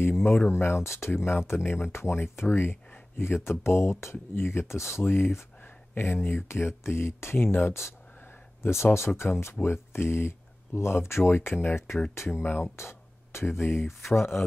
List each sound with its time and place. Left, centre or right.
0.0 s speech: left
3.2 s speech: left
5.0 s speech: left
6.5 s speech: left
7.3 s speech: left
8.6 s speech: left
12.7 s speech: left